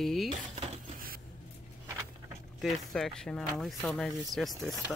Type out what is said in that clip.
This section only, so maybe it's just this stuff.